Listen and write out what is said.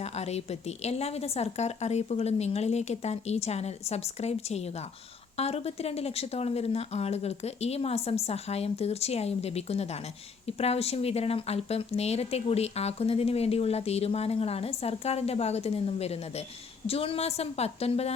അറിയിപ്പെത്തി. എല്ലാവിധ സർക്കാർ അറിയിപ്പുകളും നിങ്ങളിലേക്കെത്താൻ ഈ ചാനൽ സബ്സ്ക്രൈബ് ചെയ്യുക. 62 ലക്ഷത്തോളം വരുന്ന ആളുകൾക്ക് ഈ മാസം സഹായം തീർച്ചയായും ലഭിക്കുന്നതാണ്. ഇപ്രാവശ്യം വിതരണം അല്പം നേരത്തെ കൂടി ആക്കുന്നതിന് വേണ്ടിയുള്ള തീരുമാനങ്ങളാണ് സർക്കാരിന്റെ ഭാഗത്തു നിന്നും വരുന്നത്. ജൂൺ മാസം 19-ാം.